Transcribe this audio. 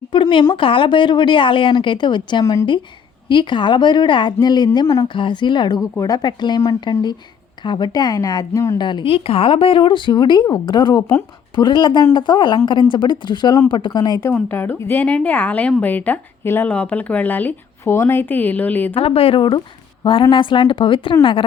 ఇప్పుడు మేము కాలభైరవుడి ఆలయానికైతే వచ్చామండి. ఈ కాలభైరవుడి ఆజ్ఞ లేనిదే మనం కాశీలో అడుగు కూడా పెట్టలేమంటండి. కాబట్టి ఆయన ఆజ్ఞ ఉండాలి. ఈ కాలభైరవుడు శివుడి ఉగ్రరూపం, పుర్రెల దండతో అలంకరించబడి త్రిశూలం పట్టుకొని అయితే ఉంటాడు. ఇదేనండి ఆలయం బయట. ఇలా లోపలికి వెళ్ళాలి. ఫోన్ అయితే ఏలో లేదు. కాలభైరవుడు వారణాసి లాంటి పవిత్ర నగర.